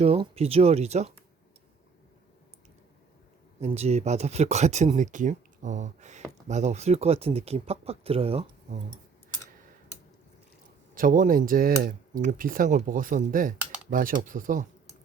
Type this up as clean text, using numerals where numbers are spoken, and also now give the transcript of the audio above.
비주얼이죠? 왠지 맛없을 것 같은 느낌. 맛없을 것 같은 느낌 팍팍 들어요. 저번에 이제 비슷한 걸 먹었었는데 맛이 없어서.